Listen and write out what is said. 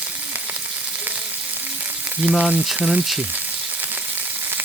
21,000원치.